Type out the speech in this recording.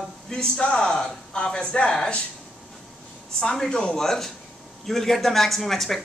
V star of S dash, sum it over, you will get the maximum expectation.